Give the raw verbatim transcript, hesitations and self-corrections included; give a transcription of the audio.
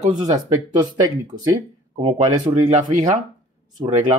Con sus aspectos técnicos, ¿sí? Como cuál es su regla fija, su regla